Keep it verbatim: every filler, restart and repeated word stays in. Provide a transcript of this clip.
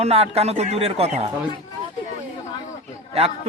আটকানো তো দূরের কথা, একটু।